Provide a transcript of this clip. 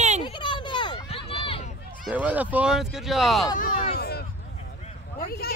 Take it out of there. Stay with it, Florence. Good job. Work.